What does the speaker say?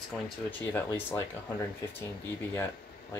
It's going to achieve at least like 115 dB at like